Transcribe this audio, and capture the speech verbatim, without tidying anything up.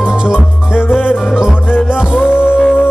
Mucho que ver con el amor.